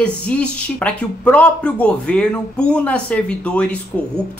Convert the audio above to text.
Existe para que o próprio governo puna servidores corruptos.